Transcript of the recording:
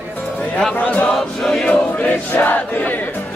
Я продовжую кричати.